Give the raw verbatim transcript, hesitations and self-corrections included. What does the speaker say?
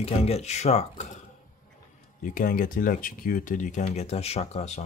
You can get shocked. You can get electrocuted. You can get a shock or something.